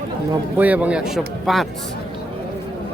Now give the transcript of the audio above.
90 এবং 105।